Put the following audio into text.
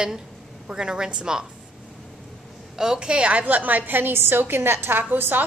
We're going to rinse them off. Okay, I've let my penne soak in that taco sauce.